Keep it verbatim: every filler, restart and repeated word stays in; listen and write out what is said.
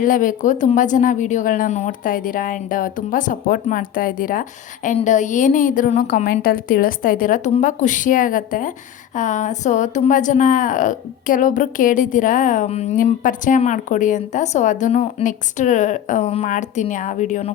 ಹೇಳಬೇಕು, ತುಂಬ ಜನ ವೀಡಿಯೋಗಳನ್ನ ನೋಡ್ತಾ ಇದ್ದೀರಾ ಆ್ಯಂಡ್ ತುಂಬ ಸಪೋರ್ಟ್ ಮಾಡ್ತಾ ಇದ್ದೀರಾ ಆ್ಯಂಡ್ ಏನೇ ಇದ್ರೂ ಕಮೆಂಟಲ್ಲಿ ತಿಳಿಸ್ತಾ ಇದ್ದೀರಾ, ತುಂಬ ಖುಷಿಯಾಗತ್ತೆ. ಸೊ ತುಂಬ ಜನ ಕೆಲವೊಬ್ಬರು ಕೇಳಿದ್ದೀರಾ ನಿಮ್ಮ ಪರಿಚಯ ಮಾಡಿಕೊಡಿ ಅಂತ. ಸೊ ಅದನ್ನು ನೆಕ್ಸ್ಟ್ ಮಾಡ್ತೀನಿ ಆ ವಿಡಿಯೋನು.